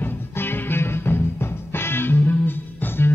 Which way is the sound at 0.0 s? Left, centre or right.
Left.